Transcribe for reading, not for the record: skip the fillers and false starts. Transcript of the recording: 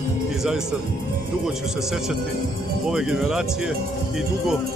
I zaista dugo ću se sećati ove generacije i dugo.